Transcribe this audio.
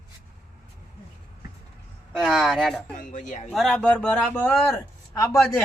હા, રેડો મંગોજી આવી. બરાબર બરાબર, આબા દે.